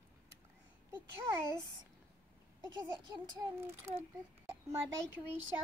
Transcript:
Because it can turn into my bakery shelf.